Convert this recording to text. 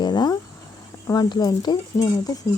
కదా వంటలు అంటే నేనైతే.